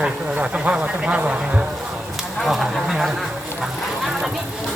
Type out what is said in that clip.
สัมภาษณ์ว่า สัมภาษณ์ว่า เอาหาจากนี่นะ